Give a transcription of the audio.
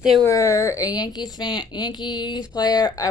They were a Yankees fan, Yankees player. I